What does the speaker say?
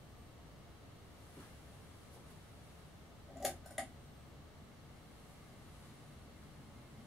(no speech)